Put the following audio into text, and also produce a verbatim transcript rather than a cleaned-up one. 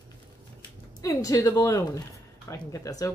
Into the balloon. If I can get this open.